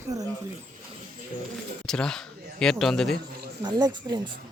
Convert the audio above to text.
சரிடா, ஏறிட்டு வந்தது. நல்ல எக்ஸ்பீரியன்ஸ்.